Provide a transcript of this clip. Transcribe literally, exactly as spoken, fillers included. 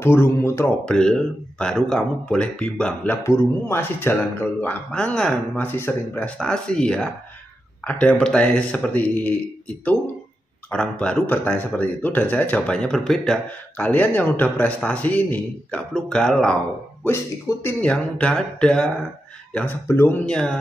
Burungmu trouble, baru kamu boleh bimbang. Lah burungmu masih jalan ke lapangan, masih sering prestasi ya. Ada yang bertanya seperti itu, orang baru bertanya seperti itu, dan saya jawabannya berbeda. Kalian yang udah prestasi ini gak perlu galau, wis ikutin yang udah ada, yang sebelumnya.